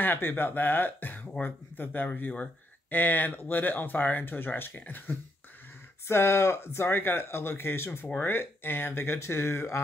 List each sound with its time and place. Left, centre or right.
0.0 s speech: left
6.0 s speech: left